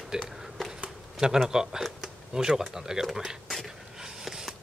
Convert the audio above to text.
てなかなか面白かったんだけどね。